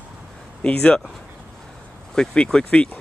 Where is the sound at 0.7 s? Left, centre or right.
Centre.